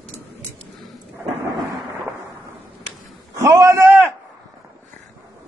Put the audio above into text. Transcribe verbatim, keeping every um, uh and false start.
خونة.